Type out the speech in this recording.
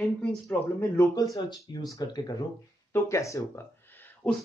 10 queen's problem में local search use करके करूं तो कैसे होगा।